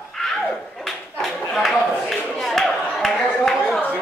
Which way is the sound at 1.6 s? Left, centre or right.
Centre.